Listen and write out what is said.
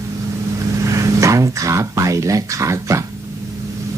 ทั้งขาไปและขากลับ